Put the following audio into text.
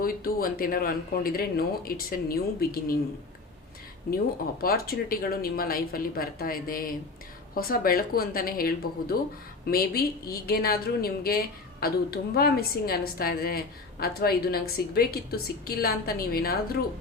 ಹೋಯ್ತು ಅಂತೇನಾದ್ರು ಅಂದ್ಕೊಂಡಿದ್ರೆ, no, it's a new beginning. New ಅಪಾರ್ಚುನಿಟಿಗಳು ನಿಮ್ಮ ಲೈಫಲ್ಲಿ ಬರ್ತಾ ಇದೆ. ಹೊಸ ಬೆಳಕು ಅಂತಲೇ ಹೇಳಬಹುದು. ಮೇ ಬಿ ಈಗೇನಾದರೂ ನಿಮಗೆ ಅದು ತುಂಬ ಮಿಸ್ಸಿಂಗ್ ಅನ್ನಿಸ್ತಾ ಇದೆ, ಅಥವಾ ಇದು ನಂಗೆ ಸಿಗಬೇಕಿತ್ತು, ಸಿಕ್ಕಿಲ್ಲ ಅಂತ ನೀವೇನಾದರೂ.